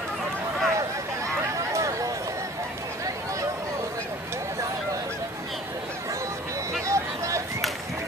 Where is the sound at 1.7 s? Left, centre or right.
Right.